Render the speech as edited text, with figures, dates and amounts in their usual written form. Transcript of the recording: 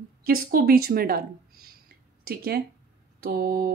किसको बीच में डालूं, ठीक है। तो।